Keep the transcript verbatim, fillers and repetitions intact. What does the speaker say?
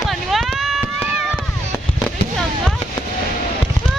Mình quá. Đứng sừng quá.